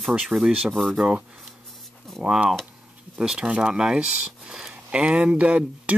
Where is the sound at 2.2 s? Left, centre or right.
Centre.